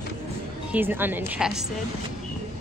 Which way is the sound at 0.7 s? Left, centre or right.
Centre.